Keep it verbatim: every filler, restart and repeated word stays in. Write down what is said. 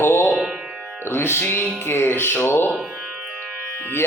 ரிஷிகேஷோ.